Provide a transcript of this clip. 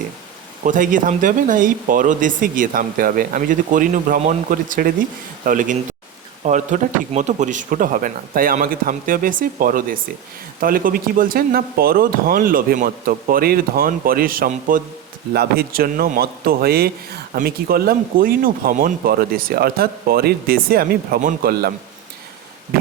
কোথায় গিয়ে থামতে হবে না, এই পরদেশে গিয়ে থামতে হবে। আমি যদি করিনু ভ্রমণ করে ছেড়ে দিই তাহলে কিন্তু অর্থটা ঠিকমতো পরিস্ফুট হবে না, তাই আমাকে থামতে হবে এসে পরদেশে। তাহলে কবি কি বলছেন না, পরধন লোভে মত্ত, পরের ধন পরের সম্পদ লাভের জন্য মত্ত হয়ে আমি কি করলাম, করিনু ভ্রমণ পরদেশে, অর্থাৎ পরের দেশে আমি ভ্রমণ করলাম।